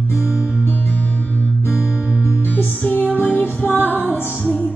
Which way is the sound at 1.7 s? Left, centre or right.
Centre.